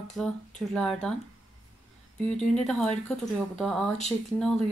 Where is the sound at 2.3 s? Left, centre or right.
Centre.